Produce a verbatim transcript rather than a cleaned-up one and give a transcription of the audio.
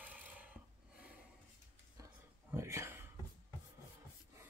Like.